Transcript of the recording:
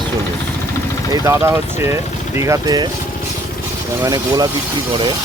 40। এই দাদা হচ্ছে দীঘাতে মানে গোলা বিক্রি করে।